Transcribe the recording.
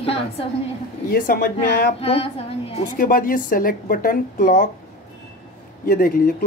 हाँ, समझ में आया। ये समझ में आया आपको? हाँ, समझ में आया। उसके बाद ये select button, clock, ये देख लीजिए।